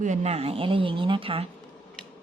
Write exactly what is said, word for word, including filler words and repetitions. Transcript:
บื่อหน่ายอะไรอย่างนี้นะคะ